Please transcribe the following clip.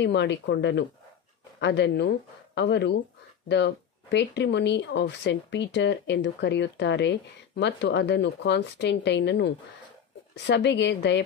ಮಾಡಿಕೊಂಡನು. ಅದನ್ನು ಅವರು the Patrimony of Saint Peter ಎಂದು ಕರೆಯುತ್ತಾರೆ ಮತ್ತು ಅದನ್ನು ಕಾನ್ಸ್ಟೆಂಟೈನನು ಸಭೆಗೆ ದಯ.